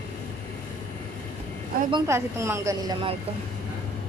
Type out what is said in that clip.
Ano bang klase itong mangga nila, Marco?